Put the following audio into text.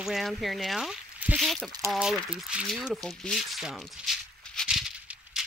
Around here now, take a look at all of these beautiful beach stones.